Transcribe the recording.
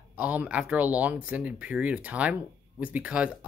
After a long extended period of time was because